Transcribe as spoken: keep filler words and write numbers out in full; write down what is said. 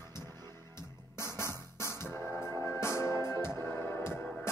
(no speech)